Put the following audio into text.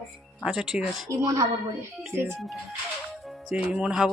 আচ্ছা, ঠিক আছে। ইমন হাবর বলে সেই ছেলেটা। যে ইমন হাবর।